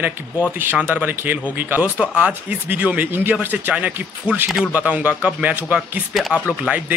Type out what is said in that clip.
की बहुत ही शानदार वाली खेल होगी। दोस्तों आज इस वीडियो में इंडिया वर्सेस चाइना की फुल शेड्यूल बताऊंगा, कब मैच होगा, किस पे आप लोग लाइव देख।